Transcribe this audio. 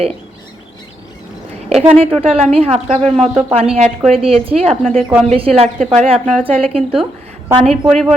এখানে টোটাল আমি হাফ কাপের মতো পানি অ্যাড করে দিয়েছি। আপনাদের কম বেশি লাগতে পারে, আপনারা চাইলে কিন্তু পানির পরিবর্তে।